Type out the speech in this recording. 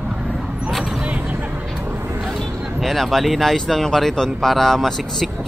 Ayan na, bali inayos lang yung kariton para masiksik.